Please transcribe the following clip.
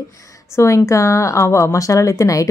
So ఇంకా ఆ మసాలాలు అయితే నైట్.